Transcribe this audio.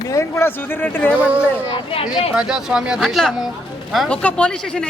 మేము కూడా సుధీర్ రెడ్డి ఏమంటలే. ఇది ప్రజాస్వామ్య దేశము. ఒక్క పోలీస్ స్టేషన్.